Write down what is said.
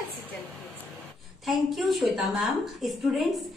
Thank you Shweta ma'am. Students,